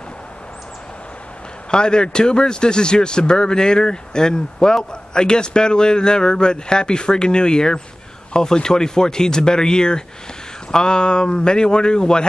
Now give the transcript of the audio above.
Hi there, tubers. This is your Suburbinator, and, well, I guess better late than never, but happy friggin' New Year. Hopefully 2014's a better year. Many are wondering what